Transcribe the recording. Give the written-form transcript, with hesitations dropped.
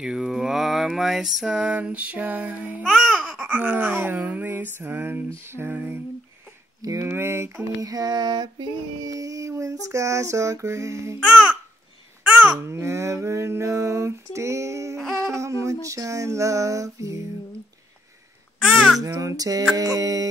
You are my sunshine, my only sunshine. You make me happy when skies are gray. You'll never know, dear, how much I love you. Please don't take.